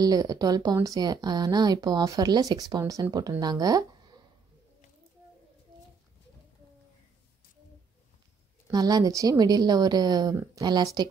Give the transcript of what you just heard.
12 pounds, ஆனால் இப்போது ஆஃபரில் 6 பவுண்ட்ஸ்ன்னு போட்டிருந்தாங்க. நல்லா இருந்துச்சு. மிடில் ஒரு எலாஸ்டிக்.